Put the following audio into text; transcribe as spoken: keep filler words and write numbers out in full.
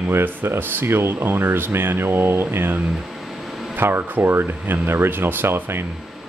With a sealed owner's manual and power cord in the original cellophane.